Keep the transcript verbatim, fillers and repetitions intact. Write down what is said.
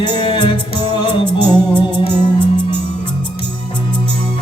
Abo.